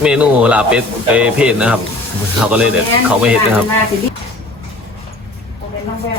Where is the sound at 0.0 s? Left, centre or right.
Centre.